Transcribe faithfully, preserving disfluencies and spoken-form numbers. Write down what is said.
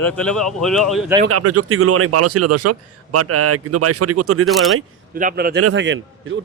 তাহলে হলো- যাই হোক, আপনার যুক্তিগুলো অনেক ভালো ছিল দর্শক, বাট কিন্তু ভাই সঠিক উত্তর দিতে পারে নাই। যদি আপনারা জেনে থাকেন।